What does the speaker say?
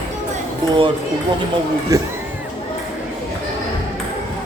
Батько, я не могу, блядь.